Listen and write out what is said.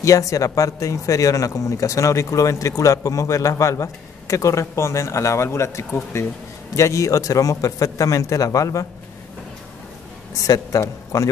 Y hacia la parte inferior, en la comunicación auriculoventricular, podemos ver las valvas que corresponden a la válvula tricúspide. Y allí observamos perfectamente la valva septal. Cuando yo